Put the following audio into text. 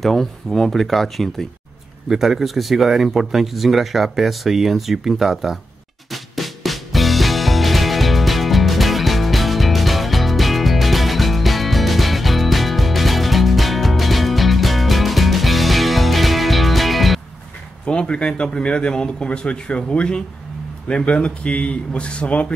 Então vamos aplicar a tinta aí. Detalhe que eu esqueci, galera, é importante desengraxar a peça aí antes de pintar, tá? Vamos aplicar então a primeira demão do conversor de ferrugem. Lembrando que vocês só vão aplicar